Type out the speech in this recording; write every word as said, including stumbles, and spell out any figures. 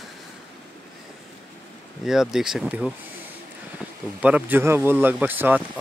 ये आप देख सकते हो। तो बर्फ़ जो है वो लगभग सात।